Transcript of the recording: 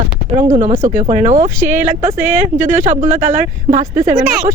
রংধনু আমার চোখেও পড়ে না। ও সেই লাগতাছে, যদিও সবগুলো কালার ভাসতেছে না।